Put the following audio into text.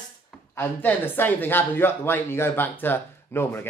And then the same thing happens, you up the weight and you go back to normal again.